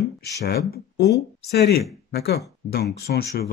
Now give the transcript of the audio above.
شاب وسريع، d'accord. Donc son cheval.